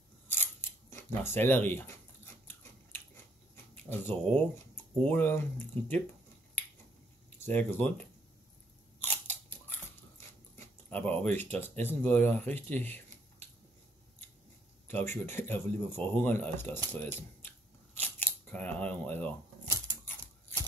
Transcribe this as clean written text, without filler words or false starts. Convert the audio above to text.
Nach Sellerie. Also roh, ohne Dip. Sehr gesund. Aber ob ich das essen würde, richtig, glaube ich, würde eher lieber verhungern, als das zu essen. Keine Ahnung, also.